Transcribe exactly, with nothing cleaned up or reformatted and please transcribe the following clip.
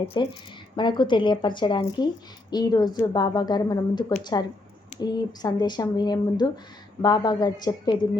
అయితే మనకు తెలియపరచడానికి ఈరోజు బాబాగారు మన ముందుకు వచ్చారు. ఈ సందేశం వినే ముందు బాబాగారు చెప్పేది.